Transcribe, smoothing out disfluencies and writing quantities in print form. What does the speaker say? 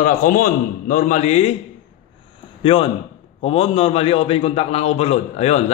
Common, normally, yon. Common, normally open contact ng overload. Ayun.